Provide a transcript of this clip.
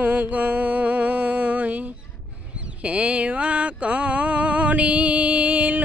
গৈ সেৱা কৰিলো।